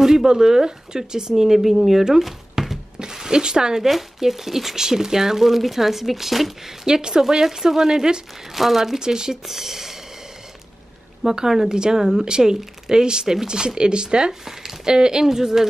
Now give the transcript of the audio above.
Kuri balığı. Türkçesini yine bilmiyorum. 3 tane de 3 kişilik yani. Bunun bir tanesi bir kişilik. Yakisoba. Yakisoba nedir? Valla bir çeşit makarna diyeceğim ama erişte. Bir çeşit erişte. En ucuzları.